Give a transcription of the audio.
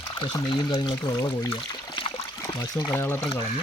അത്യാവശ്യം നെയ്യും കാര്യങ്ങളൊക്കെ ഉള്ള കോഴിയാണ്. മാക്സിമം കളയാനുള്ളത്ര കളഞ്ഞു.